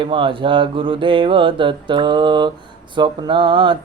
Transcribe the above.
माझ्या गुरुदेव दत्त. स्वप्नात.